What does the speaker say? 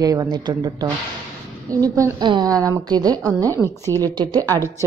വന്നിട്ടുണ്ട് കേട്ടോ. ഇനിയിപ്പം നമുക്കിത് ഒന്ന് മിക്സിയിലിട്ടിട്ട്.